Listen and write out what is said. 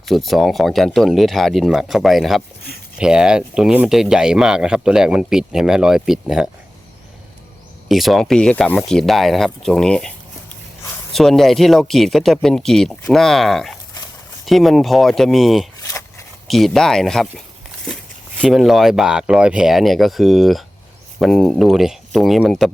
สูตร2ของจานต้นหรือทาดินหมักเข้าไปนะครับ แผลตรงนี้มันจะใหญ่มากนะครับ ตัวแรกมันปิดเห็นไหมรอยปิดนะฮะ อีก2 ปีก็กลับมากรีดได้นะครับ ตรงนี้ ส่วนใหญ่ที่เรากรีดก็จะเป็นกรีดหน้าที่มันพอจะมี กรีดได้นะครับ ที่มันรอยบากรอยแผลเนี่ยก็คือ มันดูดิตรงนี้มันตะ